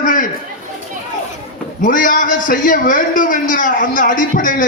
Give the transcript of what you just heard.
முறையாக செய்ய வேண்டும் என்கிற அந்த அடிப்படையில்.